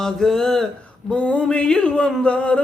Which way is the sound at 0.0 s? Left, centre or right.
Centre.